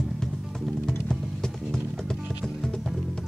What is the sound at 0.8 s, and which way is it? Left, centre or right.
Music, centre.